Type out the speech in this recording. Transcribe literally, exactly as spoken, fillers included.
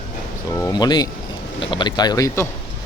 So muli, nakabalik tayo rito.